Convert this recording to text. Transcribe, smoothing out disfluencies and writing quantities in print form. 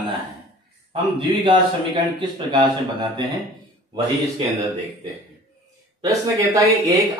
है। हम द्विघात समीकरण किस प्रकार से बनाते हैं वही इसके अंदर देखते हैं। प्रश्न कहता है कि एक